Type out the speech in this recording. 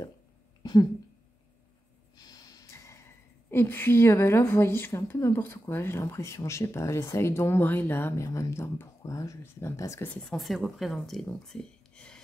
Et puis là, vous voyez, je fais un peu n'importe quoi, j'ai l'impression, je sais pas, j'essaye d'ombrer là, mais en même temps, pourquoi? Je sais même pas ce que c'est censé représenter, donc c'est...